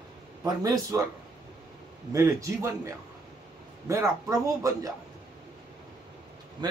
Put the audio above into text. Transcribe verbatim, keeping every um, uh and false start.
परमेश्वर मेरे जीवन में आ, मेरा प्रभु बन जा।